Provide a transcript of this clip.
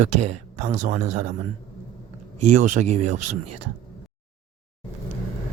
이렇게 방송하는 사람은 이호석이 외 없습니다.